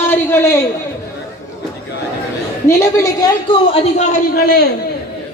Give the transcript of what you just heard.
അധികാരികളെ, നിലവിളി കേൾക്കൂ അധികാരികളെ.